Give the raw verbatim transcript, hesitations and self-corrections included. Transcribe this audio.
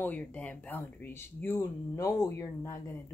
Your damn boundaries. You know you're not gonna do.